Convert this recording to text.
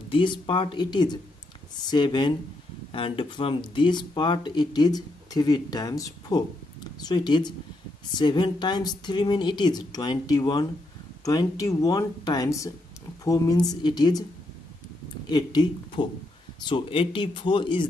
This part it is 7 and from this part it is 3 times 4. So it is 7 times 3 means it is 21. 21 times 4 means it is 84. So 84 is